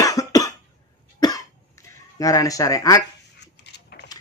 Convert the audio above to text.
Ngaranna syariat.